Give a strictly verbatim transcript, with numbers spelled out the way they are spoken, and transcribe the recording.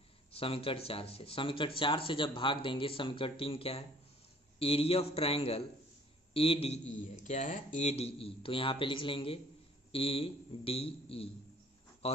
समीकरण चार से। समीकरण चार से जब भाग देंगे, समीकरण तीन क्या है, area of triangle A D E है, क्या है A D E, तो यहाँ पे लिख लेंगे A D E. और।